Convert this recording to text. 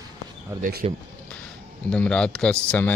और देखिए एकदम रात का समय।